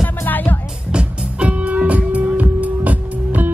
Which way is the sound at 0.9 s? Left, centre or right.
Right.